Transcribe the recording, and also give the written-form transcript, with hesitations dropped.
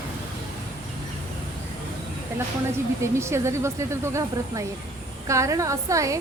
त्याला कोणाची भीती, मी शेजारी बसले तर तो घाबरत नाही. कारण असं आहे.